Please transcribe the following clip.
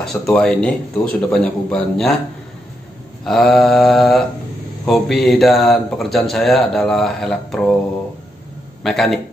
Setua ini tuh sudah banyak ubannya. Hobi dan pekerjaan saya adalah elektromekanik.